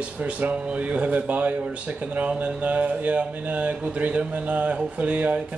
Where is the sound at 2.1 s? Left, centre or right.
Right.